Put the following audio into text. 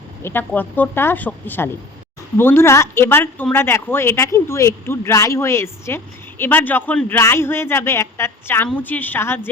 এটা কতটা শক্তিশালী। বন্ধুরা, এবার তোমরা দেখো এটা কিন্তু একটু ড্রাই হয়ে এসছে। এবার যখন ড্রাই হয়ে যাবে একটা চামচের সাহায্যে।